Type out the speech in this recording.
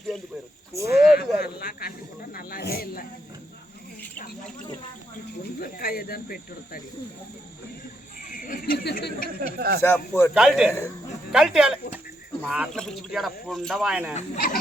சேர்ந்து போயிரும். தோடு வேற. நல்லாவே இல்லை. முருங்கைக்காயை தான் பெற்று. சப்போர்ட். கழட்டு கழட்டு. மாட்டில் பிச்சு பிடியாடா புண்டவாயன.